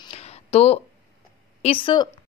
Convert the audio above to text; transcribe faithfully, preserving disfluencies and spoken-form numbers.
तो इस।